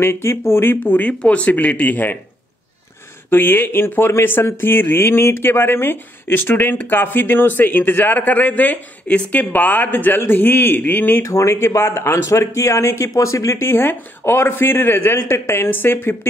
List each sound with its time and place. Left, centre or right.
0.0 s speech: left
3.3 s speech: left
11.2 s speech: left